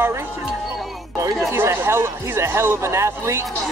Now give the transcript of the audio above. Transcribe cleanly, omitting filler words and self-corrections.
He's a hell of an athlete.